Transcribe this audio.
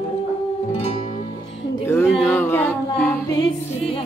Dengarlah bisikan.